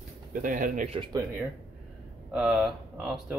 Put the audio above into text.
Good thing I had an extra spoon here. I'll still